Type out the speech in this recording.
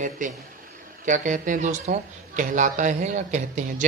कहते हैं। क्या कहते हैं दोस्तों? कहलाता है या कहते हैं।